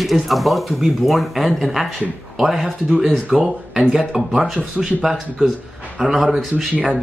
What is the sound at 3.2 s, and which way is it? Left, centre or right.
Speech, right.